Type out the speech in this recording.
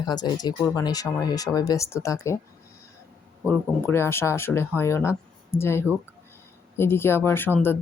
দেখা যায় যে কোরবানির সময় সবাই ব্যস্ত থাকে, ওরকম করে আসা আসলে হয়ও না। যাই হোক, এদিকে আবার সন্ধ্যার।